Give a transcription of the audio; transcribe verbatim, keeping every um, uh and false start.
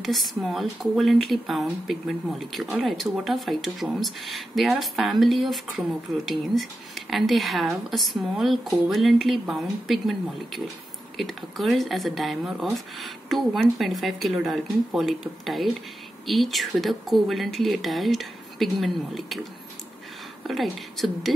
A small covalently bound pigment molecule. Alright, so what are phytochromes? They are a family of chromoproteins and they have a small covalently bound pigment molecule. It occurs as a dimer of two one twenty-five kilodalton polypeptide, each with a covalently attached pigment molecule. Alright, so this